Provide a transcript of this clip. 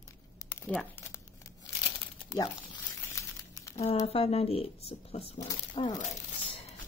Yeah. Yep. 598, so plus one. All right.